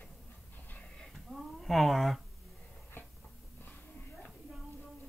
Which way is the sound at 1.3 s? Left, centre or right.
Centre.